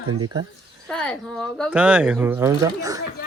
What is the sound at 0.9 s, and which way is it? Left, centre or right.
Speech, centre.